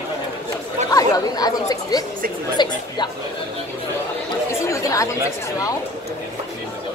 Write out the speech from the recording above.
Ah, you are doing the iPhone 6, is it? 6. 6, yeah. Is he using the iPhone 6 as well?